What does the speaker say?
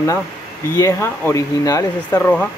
Una vieja original es esta roja.